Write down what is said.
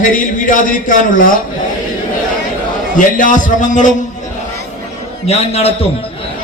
ലഹരിയിൽ വീഴാതിരിക്കാനുള്ള എല്ലാ ശ്രമങ്ങളും ഞാൻ നടത്തും.